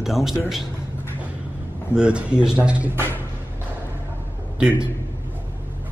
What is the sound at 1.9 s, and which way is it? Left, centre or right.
Speech, centre.